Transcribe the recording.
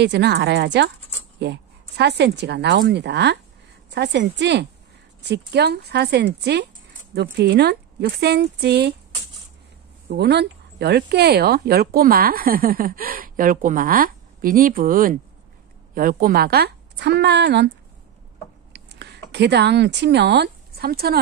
사이즈는 알아야죠. 예, 4cm가 나옵니다. 4cm, 직경 4cm, 높이는 6cm. 요거는 10개예요. 10꼬마. 10꼬마. 미니분 10꼬마가 3만원. 개당 치면 3,000원.